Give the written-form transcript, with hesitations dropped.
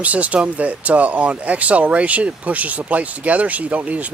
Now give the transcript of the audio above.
System that on acceleration, it pushes the plates together so you don't need as